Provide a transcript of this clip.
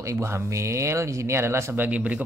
Ibu hamil di sini adalah sebagai berikut.